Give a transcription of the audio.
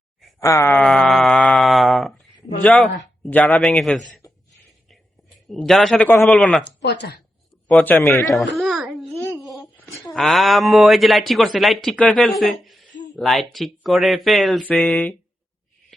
যাও, যারা ভেঙে ফেলছে, যারার সাথে কথা বলবো না। পচা। পচা মেয়েটা আমার। আম্মু, এই যে লাইট ঠিক করছে, লাইট ঠিক করে ফেলছে, লাইট ঠিক করে ফেলছে।